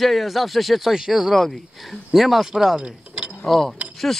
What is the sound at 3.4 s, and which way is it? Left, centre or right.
Speech, centre.